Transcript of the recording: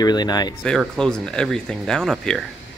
Really nice. They are closing everything down up here.